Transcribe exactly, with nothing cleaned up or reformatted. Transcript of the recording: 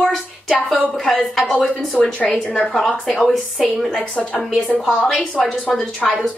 Course, Defo, because I've always been so intrigued in their products. They always seem like such amazing quality, so I just wanted to try those.